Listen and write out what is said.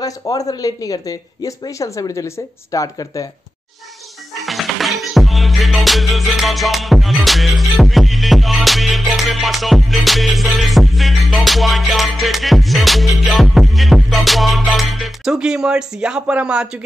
और ज़्यादा लेट नहीं करते, ये स्पेशल सा वीडियो जल्दी से स्टार्ट करते हैं। तो गेमर्स यहाँ पर हम आ चुके।